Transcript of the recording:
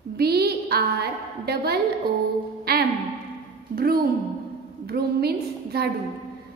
BROOM, broom. Broom means झाडू.